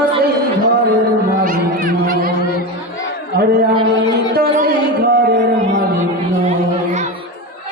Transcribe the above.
সেই ঘরের মালিক নই, আরে আমি তো সেই ঘরের মালিক নই।